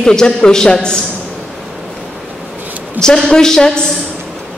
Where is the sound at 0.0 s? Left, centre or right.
Centre.